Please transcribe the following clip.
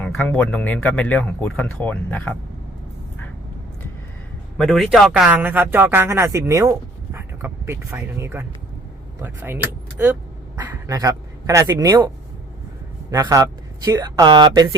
ข้างบนตรงนี้ก็เป็นเรื่องของ Cruise Control นะครับ มาดูที่จอกลางนะครับ จอกลางขนาด 10 นิ้วเดี๋ยวก็ปิดไฟตรงนี้ก่อน เปิดไฟนี้อึ๊บ นะครับ ขนาด 10 นิ้ว นะครับ ชื่อเป็น